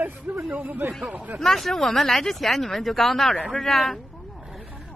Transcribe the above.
10分钟都没有。那是我们来之前你们就刚到这，是不是？